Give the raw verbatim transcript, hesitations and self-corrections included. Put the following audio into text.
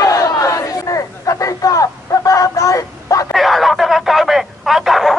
Ketika B B M naik, dialog dengan kami agar.